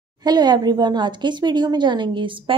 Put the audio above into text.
Hello everyone, आज के इस वीडियो में जानेंगे।